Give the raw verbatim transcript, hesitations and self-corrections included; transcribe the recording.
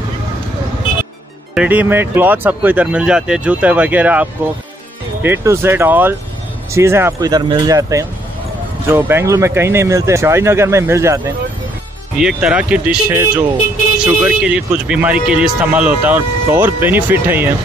Readymade clothes आपको इधर मिल जाते हैं, जूते वगैरह आपको ए to Z all चीज़ें आपको इधर मिल जाते हैं जो बेंगलुरु में कहीं नहीं मिलते, शिवाजी नगर में मिल जाते हैं। ये एक तरह की डिश है जो शुगर के लिए, कुछ बीमारी के लिए इस्तेमाल होता है और बहुत बेनिफिट है ये।